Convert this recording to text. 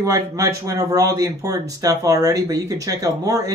Much went over all the important stuff already, but you can check out more